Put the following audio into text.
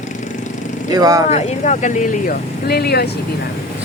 အေးပါ။ အရင်က ကလေးလေးရော ကလေးလေးရောရှိသေးလား။